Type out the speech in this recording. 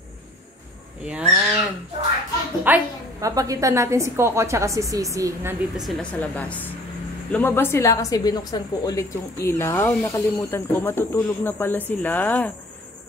Ayan. Ay! Papakita natin si Coco tsaka si Sisi. Nandito sila sa labas. Lumabas sila kasi binuksan ko ulit yung ilaw. Nakalimutan ko, matutulog na pala sila.